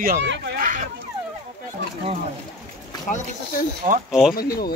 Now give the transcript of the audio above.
और।